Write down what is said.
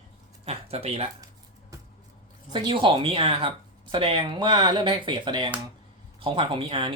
อ่ะ จะตีละ skill ของมีอาครับ แสดงเมื่อเริ่ม attack phase แสดงของขวัญของมีอา